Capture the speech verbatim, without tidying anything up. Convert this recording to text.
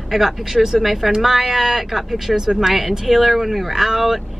I got pictures with my friend Maya, got pictures with Maya and Taylor when we were out.